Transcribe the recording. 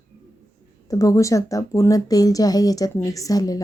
तर बघू शकता पूर्ण तेल जे आहे याच्यात मिक्स झालेलं.